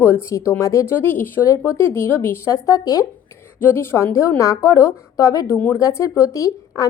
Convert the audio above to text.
বলছি, তোমাদের যদি ঈশ্বরের প্রতি দৃঢ় বিশ্বাস থাকে, যদি সন্দেহ না করো, তবে ডুমুর গাছের প্রতি আমি।